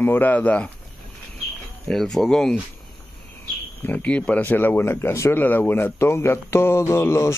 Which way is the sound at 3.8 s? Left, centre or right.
Centre.